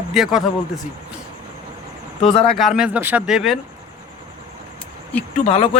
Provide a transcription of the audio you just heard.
দিয়ে কথা বলতেছি। তো যারা গার্মেন্টস ব্যবসা দেবেন একটু ভালো করে।